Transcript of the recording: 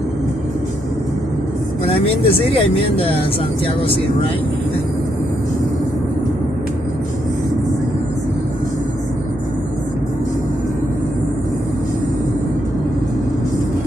When I mean the city, I mean the Santiago City, right?